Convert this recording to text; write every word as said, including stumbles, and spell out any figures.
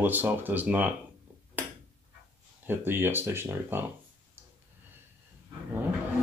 Itself does not hit the uh, stationary panel. All right.